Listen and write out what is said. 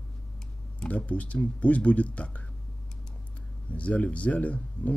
Допустим, пусть будет так. Взяли, взяли. Ну,